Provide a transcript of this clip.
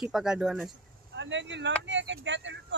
કીપા કાઢવાના છે. અને લવની એક.